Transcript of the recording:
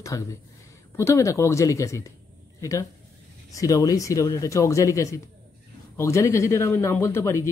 থাকবে। প্রথমে দেখো অক্সালিক অ্যাসিড, এটা COOH, এটা হচ্ছে oxalic acid. Oxalic অ্যাসিডের আমি নাম বলতে পারি যে।